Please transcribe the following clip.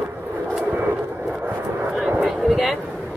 Okay, here we go.